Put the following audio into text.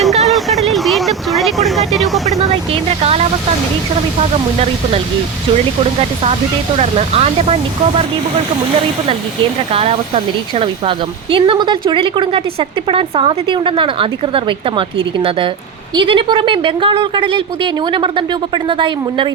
ബംഗാൾ ഉൾക്കടലിൽ വീണ്ടും ചുഴലിക്കൊടുങ്കാറ്റ് രൂപപ്പെടുന്നതായി കേന്ദ്ര കാലാവസ്ഥാ നിരീക്ഷണ വിഭാഗം മുന്നറിയിപ്പ് നൽകി. ചുഴലിക്കൊടുങ്കാറ്റ് സാധ്യതയെ തുടർന്ന് ആൻഡമാൻ നിക്കോബാർ ദ്വീപുകൾക്ക് മുന്നറിയിപ്പ് നൽകി കേന്ദ്ര കാലാവസ്ഥാ നിരീക്ഷണ വിഭാഗം. ഇന്നു മുതൽ ചുഴലിക്കൊടുങ്കാറ്റ് ശക്തിപ്പെടാൻ സാധ്യതയുണ്ടെന്നാണ് അധികൃതർ വ്യക്തമാക്കിയിരിക്കുന്നത്. ഇതിനു പുറമെ ബംഗാൾ ഉൾക്കടലിൽ പുതിയ ന്യൂനമർദ്ദം രൂപപ്പെടുന്നതായും മുന്നറിയിപ്പ്.